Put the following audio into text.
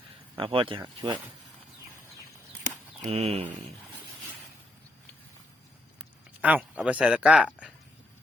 มาพ่อจะหักช่วย เอาไปใส่ตะกร้า